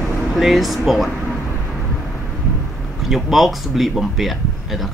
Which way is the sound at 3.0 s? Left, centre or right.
Centre.